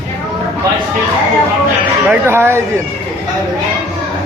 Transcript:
ভাই, একটু হাই দিন।